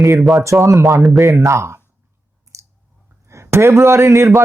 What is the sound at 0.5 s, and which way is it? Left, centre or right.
Speech, right.